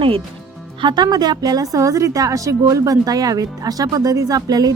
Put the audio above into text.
नयेत. हातामध्ये आपल्याला सहजरित्या असे गोल बनता यावेत अशा पद्धतीचा आपल्याला.